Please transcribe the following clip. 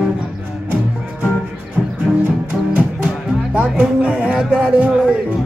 Back when they had that LA.